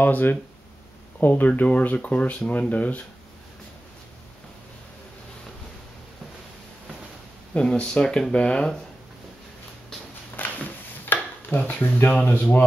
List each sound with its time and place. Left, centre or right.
0.0 s speech: left
7.5 s speech: centre
10.3 s a sound: left
11.6 s speech: left